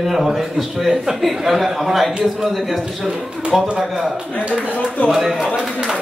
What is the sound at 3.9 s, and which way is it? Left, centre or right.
A man's voice, centre.